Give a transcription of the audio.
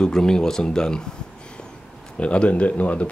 Grooming wasn't done. And other than that, no other.